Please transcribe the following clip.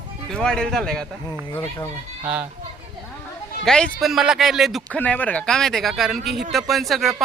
तुम्ही वाढेल झालाय का आता? जरा काम आहे. हा गाईज, पण मला काही लय दुःख नाही बरं का. का माहितीये का? कारण की इथं पण सगळं.